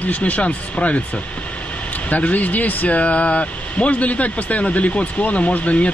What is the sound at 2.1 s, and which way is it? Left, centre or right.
Speech, left.